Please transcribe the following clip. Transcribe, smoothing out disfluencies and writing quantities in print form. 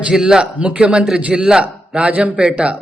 జిల్లా, ముఖ్యమంత్రి జిల్లా రాజంపేట.